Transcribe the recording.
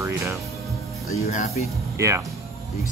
Burrito. Are you happy? Yeah.